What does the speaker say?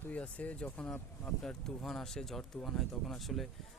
আছে, যখন আপনার তুফান আসে, ঝড় তুফান হয়, তখন আসলে।